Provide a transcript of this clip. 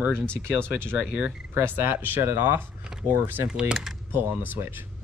Emergency kill switch is right here. Press that to shut it off, or simply pull on the switch.